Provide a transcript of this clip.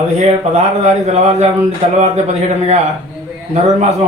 16 తారీఖు తెల్లవారుజాము నుండి తెల్లవారితే 17 అనగా ధనుర్మాసం.